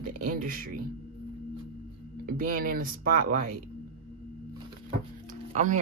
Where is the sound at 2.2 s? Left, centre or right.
Right.